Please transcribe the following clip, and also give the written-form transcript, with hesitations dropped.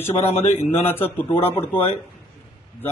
देशभरामध्ये इंधनाचा तुटवडा पडतो आहे.